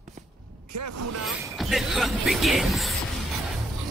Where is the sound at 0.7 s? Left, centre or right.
Right.